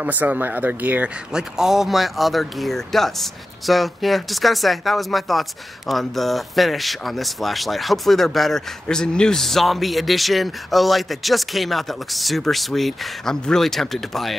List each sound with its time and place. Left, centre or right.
0.0 s speech: right
1.3 s speech: centre